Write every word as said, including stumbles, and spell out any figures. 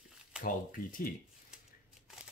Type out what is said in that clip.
called P T.